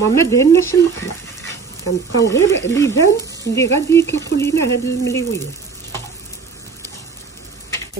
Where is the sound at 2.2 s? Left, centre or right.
Centre.